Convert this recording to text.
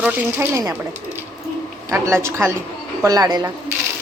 Protein ખાઈ લઈને આપણે આટલા જ ખાલી પલાળેલા.